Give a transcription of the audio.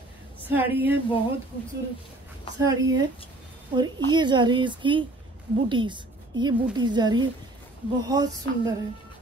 साड़ी है, बहुत खूबसूरत साड़ी है। और ये जा रही है इसकी बूटीज, ये बूटीज जा रही है, बहुत सुंदर है।